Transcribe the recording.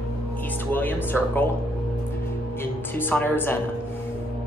East Williams Circle in Tucson, Arizona.